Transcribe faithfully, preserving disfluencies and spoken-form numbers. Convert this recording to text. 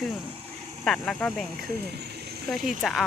ครึ่ง ตัดแล้วก็แบ่งครึ่ง เพื่อที่จะเอา